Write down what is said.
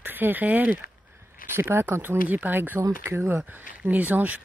très réel. Je sais pas, quand on me dit par exemple que les anges